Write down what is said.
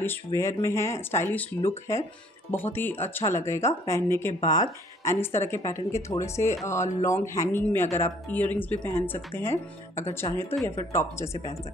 Where में है, stylish look है, बहुत ही अच्छा लगेगा पहनने के बाद। एंड इस तरह के पैटर्न के थोड़े से लॉन्ग हैंगिंग में अगर आप इयररिंग्स भी पहन सकते हैं अगर चाहें तो, या फिर टॉप जैसे पहन सकते हैं।